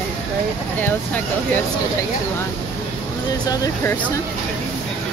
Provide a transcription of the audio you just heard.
Right? Yeah, let's not go here. It's gonna take too long. Well, there's other person.